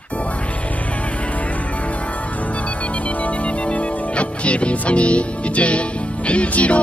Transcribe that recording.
럭키 동성이 이제 LG로.